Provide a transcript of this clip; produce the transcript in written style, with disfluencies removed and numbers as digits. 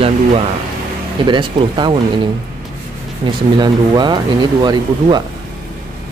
92. Ini bedanya 10 tahun ini. Ini 92, ini 2002.